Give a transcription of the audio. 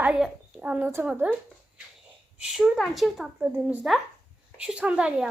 Ay, anlatamadım. Şuradan çift atladığımızda şu sandalyeye.